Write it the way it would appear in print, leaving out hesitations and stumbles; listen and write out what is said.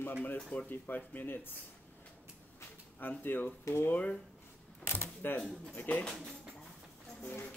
Menit, 45 minutes until 4:10, okay?